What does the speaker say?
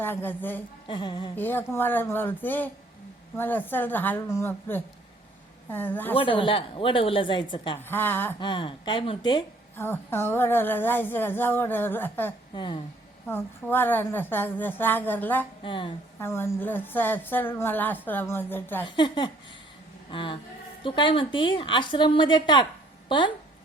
सांगते. एक मला बोलते, मला चल हलून आपले. वडवला वडवला जायचं का? हा. हा, काय म्हणते? वडवला जायचं का? जा वडवला. मग पोरांना सांगते सागरला. म्हणलं चल मला आश्रमामध्ये टाक. हा, तू काय म्हणती, आश्रम मध्ये टाक पण.